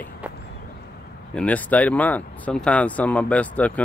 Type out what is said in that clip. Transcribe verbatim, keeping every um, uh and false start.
In this state of mind. Sometimes some of my best stuff comes.